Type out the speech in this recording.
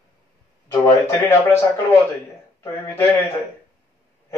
જો y3 ને આપણે સાંકળવા જઈએ તો એ વિધેય નહીં થાય.